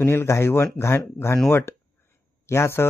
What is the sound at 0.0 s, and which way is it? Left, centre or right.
Speech, left.